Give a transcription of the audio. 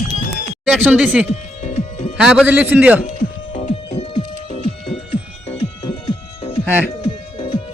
Action দিছি। হ্যাঁ, বুঝি লিপসিন দিও। হ্যাঁ।